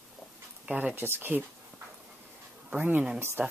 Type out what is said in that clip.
Gotta just keep bringing him stuff.